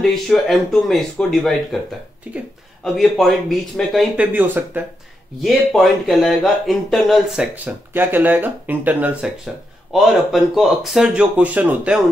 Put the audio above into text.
Ratio M2 में इसको divide करता है, ठीक है। अब ये पॉइंट बीच में कहीं पे भी हो सकता है। ये पॉइंट कहलाएगा इंटरनल सेक्शन। क्या कहलाएगा? Internal section. और अपन को अक्सर जो क्वेश्चन होते हैं।